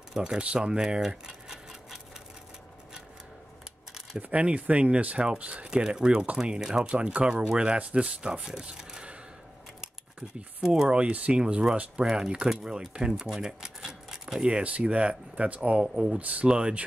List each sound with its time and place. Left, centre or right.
0.1 s speech: centre
4.2 s speech: right
10.6 s speech: centre
15.8 s speech: centre
16.2 s speech: right